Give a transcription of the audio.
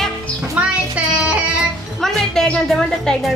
ไม่แตก มันไม่แตกนะแต่มันจะแตกใน